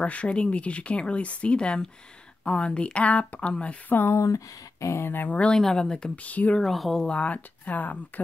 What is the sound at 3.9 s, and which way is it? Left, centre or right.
Speech, left.